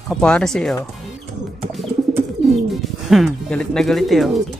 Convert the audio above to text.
Kapares eh, oh. Galit na galit eh, oh.